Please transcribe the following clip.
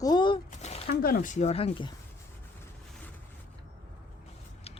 상관없이 11개.